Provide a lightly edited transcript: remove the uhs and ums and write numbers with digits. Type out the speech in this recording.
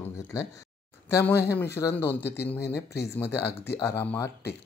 घेतलं आहे. त्यामुळे हे मिश्रण 2 ते 3 महिने फ्रीजमध्ये अगदी आरामात टिकतं.